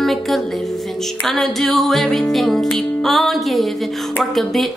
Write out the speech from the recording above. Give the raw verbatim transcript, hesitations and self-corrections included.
Make a living, tryna do everything, keep on giving, work a bit.